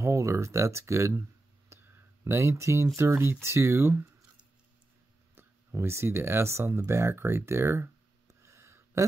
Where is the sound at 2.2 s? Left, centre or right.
Right.